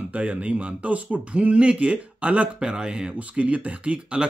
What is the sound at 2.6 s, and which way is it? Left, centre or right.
Speech, right.